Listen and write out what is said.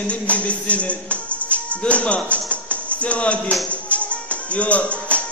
Benim gibisini. Durma, sev hadi. Yok.